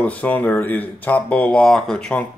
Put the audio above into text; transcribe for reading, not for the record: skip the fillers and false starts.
The cylinder is top bow lock or trunk.